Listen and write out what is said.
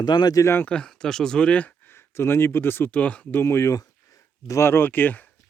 Дана ділянка, та що згори, то на ній буде суто, думаю, 2 роки.